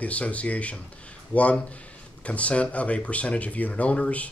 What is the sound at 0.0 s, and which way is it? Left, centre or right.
Speech, left.